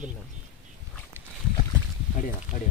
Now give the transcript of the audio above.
खड़े रहा, खड़े।